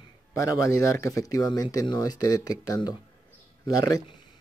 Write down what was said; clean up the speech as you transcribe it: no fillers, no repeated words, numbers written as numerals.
para validar que efectivamente no esté detectando la red.